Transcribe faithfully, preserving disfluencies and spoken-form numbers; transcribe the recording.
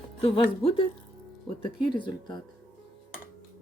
То у вас буде отакий результат.